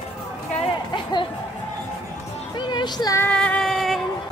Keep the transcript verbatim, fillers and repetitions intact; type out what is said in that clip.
Got it. Finish line!